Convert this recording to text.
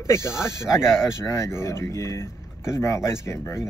Pick Usher. I got Usher. I ain't gonna hold you. Yeah. Chris Brown light skin, bro. You know.